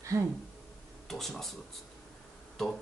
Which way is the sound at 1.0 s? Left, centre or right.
Centre.